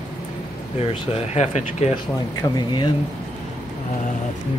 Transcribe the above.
There's a half-inch gas line coming in.